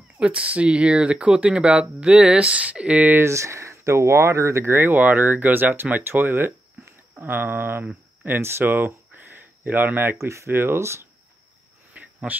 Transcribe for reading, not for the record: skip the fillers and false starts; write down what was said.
Let's see here. The cool thing about this is the water, the gray water, goes out to my toilet. And so it automatically fills. I'll